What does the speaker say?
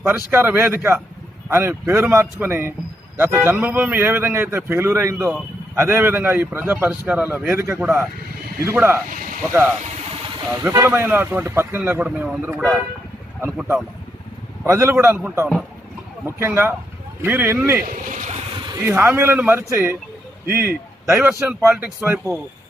పరిష్కార వేదిక అని పేరు మార్చుకుని గత జన్మభూమి ఏ విధంగా అయితే ఫెయిల్యూర్ అయిందో అదేవిధంగా ఈ ప్రజా పరిష్కారాల వేదిక కూడా ఇది కూడా ఒక విఫలమైనటువంటి పథకంగా కూడా మేము అందరూ కూడా అనుకుంటా ఉన్నాం, ప్రజలు కూడా అనుకుంటా ఉన్నారు. ముఖ్యంగా మీరు ఎన్ని ఈ హామీలను మరిచి ఈ డైవర్షన్ పాలిటిక్స్ వైపు.